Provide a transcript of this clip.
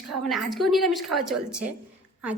খাওয়া, মানে আজকেও নিরামিষ খাওয়া চলছে। আজ।